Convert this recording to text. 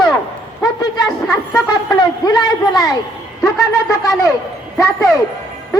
প্রতিটা স্বাস্থ্য কমপ্লেক্স জেলায় জেলায়, দোকানে দোকানে যাতে।